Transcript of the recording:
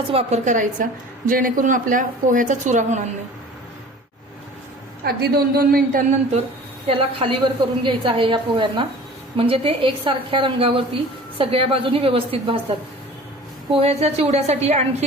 वापर करायचा, जेणेकरून आपल्या पोह्याचा चुरा होणार नाही. अगदी 2-2 मिनिटांनंतर त्याला खालीवर करून घ्यायचं आहे या पोह्यांना, म्हणजे ते एकसारख्या रंगावरती सगळ्या बाजूनी व्यवस्थित भाजतात. पोह्याच्या चिवड्यासाठी आणखी.